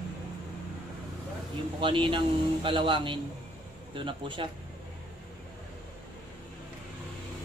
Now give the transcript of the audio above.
Yung po kaninang kalawangin, doon na po siya.